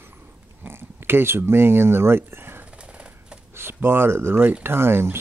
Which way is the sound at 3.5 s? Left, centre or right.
Right.